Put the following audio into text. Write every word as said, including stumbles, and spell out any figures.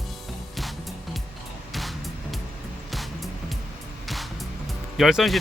열선.